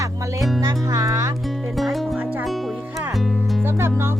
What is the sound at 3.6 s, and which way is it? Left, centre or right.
Music, right.